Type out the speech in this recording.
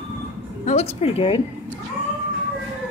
That looks pretty good.